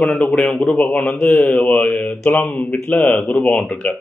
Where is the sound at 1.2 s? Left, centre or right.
Centre.